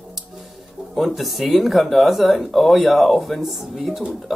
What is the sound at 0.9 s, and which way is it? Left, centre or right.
Speech, centre.